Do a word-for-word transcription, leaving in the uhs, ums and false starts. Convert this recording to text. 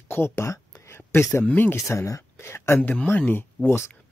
Kopa pesa mingi sana and the money was.